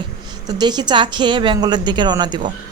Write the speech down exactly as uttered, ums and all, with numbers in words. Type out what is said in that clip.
তো দেখি চা খেয়ে বেঙ্গলের দিকে রওনা দিব।